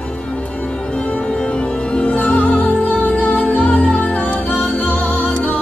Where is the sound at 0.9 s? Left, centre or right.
Left.